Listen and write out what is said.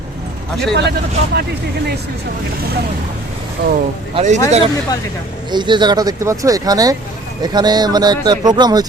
আর সেই নেপালে যত টপ আর্টিস্ট এখানে এসেছিল সব, এখানে প্রোগ্রাম হয়েছিল। ও, আর এই যে জায়গা, নেপাল যেটা, এই যে জায়গাটা দেখতে পাচ্ছ, এখানে এখানে মানে একটা প্রোগ্রাম হয়েছে।